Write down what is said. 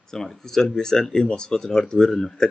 السلام عليكم. في سؤال بيسأل إيه مواصفات ال hardware اللي محتاج.